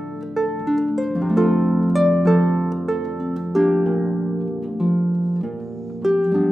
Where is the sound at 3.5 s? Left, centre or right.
Centre.